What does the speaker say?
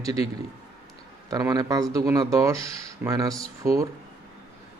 Degree. তার মানে 5 দুগুণা 10 মাইনাস 4।